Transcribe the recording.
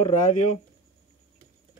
Radio.